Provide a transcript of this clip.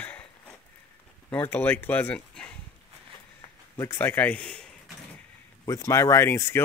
North of Lake Pleasant. Looks like I, with my riding skills,